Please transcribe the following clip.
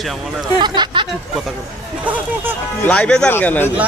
চুপ কথা কর। লাইভে যান কেন?